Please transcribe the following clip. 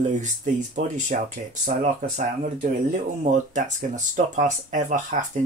Lose these Bodyshell clips. So like I say, I'm going to do a little mod that's going to stop us ever having